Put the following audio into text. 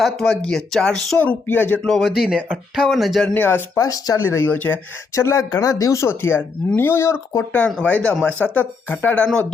7 વાગ્યે 400 રૂપિયા જેટલો વધીને 58,000ની આસપાસ ચાલી રહ્યો છે. છેલ્લા ઘણા દિવસોથી આ New York cotton વાયદામાં સતત ઘટાડાનો.